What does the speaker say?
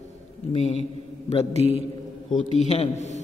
में वृद्धि होती है।